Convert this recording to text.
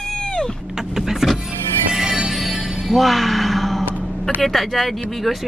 Depan sikit. Wow. Okay, tak jadi beli grocery.